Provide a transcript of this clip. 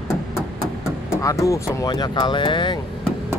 Aduh, semuanya kaleng.